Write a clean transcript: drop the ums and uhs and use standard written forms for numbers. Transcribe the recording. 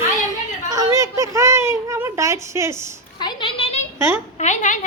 আমি একটা খাই, আমার ডায়েট শেষ। হ্যাঁ।